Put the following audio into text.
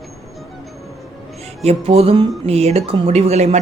எப்போதும் நீ எடுக்கும் முடிவுகளை.